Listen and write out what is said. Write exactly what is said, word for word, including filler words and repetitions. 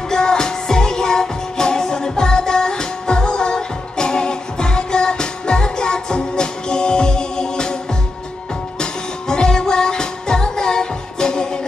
곳을 향해 손을 뻗어볼 때 달 것만 같은 느낌. 바래왔던 날들.